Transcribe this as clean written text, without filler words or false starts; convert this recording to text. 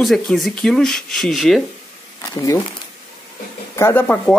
É 15 quilos XG, entendeu? Cada pacote.